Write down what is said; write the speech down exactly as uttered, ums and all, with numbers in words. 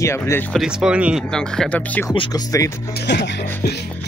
Я, блядь, при исполнении там какая-то психушка стоит.